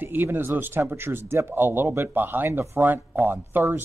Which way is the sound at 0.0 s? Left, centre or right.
Right.